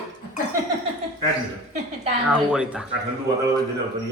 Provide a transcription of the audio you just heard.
આવું વળી તા. આ ઠંડુ વાતાવરણ જેને.